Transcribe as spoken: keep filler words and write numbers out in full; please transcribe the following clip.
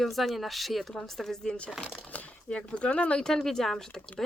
Wiązanie na szyję, tu Wam wstawię zdjęcie, jak wygląda. No i ten wiedziałam, że taki będzie.